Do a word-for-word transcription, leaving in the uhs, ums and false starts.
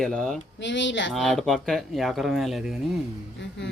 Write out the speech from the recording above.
మేమేలా. ఆడ పక్క ఎకరమే లేదు కానీ.